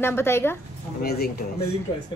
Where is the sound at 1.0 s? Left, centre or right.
Left.